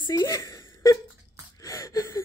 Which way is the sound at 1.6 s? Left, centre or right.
Centre.